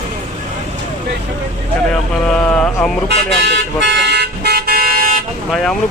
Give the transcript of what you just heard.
এখানে আপনারা আমরুপালি আম দেখতে পাচ্ছেন। ভাই,।